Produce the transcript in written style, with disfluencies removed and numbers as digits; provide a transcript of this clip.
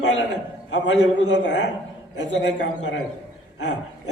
पाहिलं नाही, हा माझ्या विरोधात आहे, याचं नाही काम करायचं. हा.